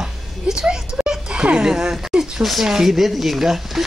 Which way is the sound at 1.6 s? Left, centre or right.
Right.